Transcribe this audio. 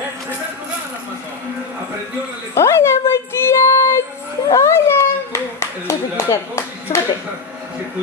Hola, Matías. Hola. Súbete, Peter. Súbete.